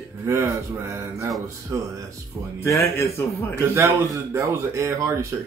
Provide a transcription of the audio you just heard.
Yes, man, that's funny. That is so funny. Cause that was an Ed Hardy shirt.